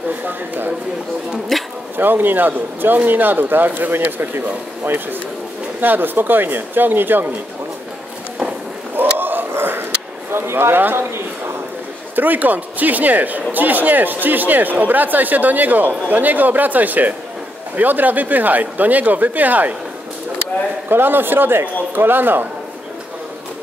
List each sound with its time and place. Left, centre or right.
0.2 s speech: right
1.5 s bee: centre
2.0 s speech: right
9.2 s a sound: right
10.3 s a man's voice: right
12.2 s speech: right
20.9 s speech: right